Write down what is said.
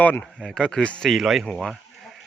ต้นก็คือ 400 หัว